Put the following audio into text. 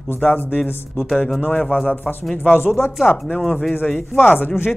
Os dados deles do Telegram não é vazado facilmente. Vazou do WhatsApp, né? Uma vez aí, vaza de um jeito.